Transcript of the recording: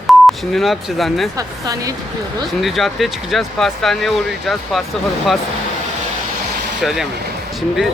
Şimdi ne yapacağız anne? Pastaneye çıkıyoruz. Şimdi caddeye çıkacağız, pastaneye uğrayacağız. Pasta söyleyemiyorum. Şimdi.